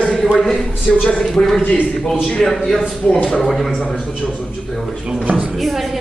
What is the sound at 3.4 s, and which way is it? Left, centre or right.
A man's voice, centre.